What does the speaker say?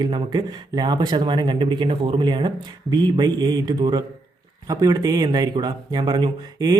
നമുക്ക് ലാഭശതമാനം കണ്ടുപിടിക്കേണ്ട ഫോർമുലയാണ് B by A into 100. അപ്പോൾ ഇവിടുത്തെ എ എന്തായിരിക്കൂടാ? ഞാൻ പറഞ്ഞു എ.